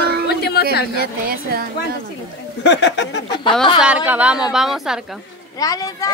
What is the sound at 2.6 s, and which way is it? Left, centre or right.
Speech, left.